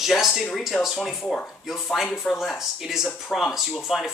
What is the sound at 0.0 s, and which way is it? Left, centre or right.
Speech, centre.